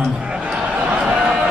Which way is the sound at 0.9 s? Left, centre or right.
Right.